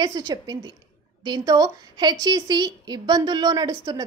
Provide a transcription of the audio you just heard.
చెప్పింది. దీంతో హెచ్ఈసి ఇబ్బందుల్లో నడుస్తున్నది.